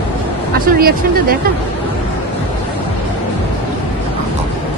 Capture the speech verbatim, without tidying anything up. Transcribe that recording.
আসল রিয়াকশনটা দেখা।